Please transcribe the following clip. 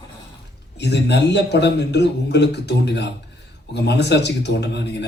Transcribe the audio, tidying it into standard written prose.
இது நல்ல படம் என்று உங்களுக்கு தோன்றினால், உங்கள் மனசாட்சிக்கு தோன்றினால் நீங்கள்.